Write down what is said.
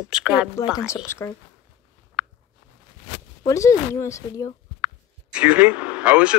Subscribe. Yep, like and subscribe. What is his newest video? Excuse me? I was just.